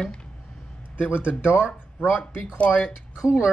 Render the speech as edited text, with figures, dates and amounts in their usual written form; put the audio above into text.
That with the dark Rock Be Quiet cooler.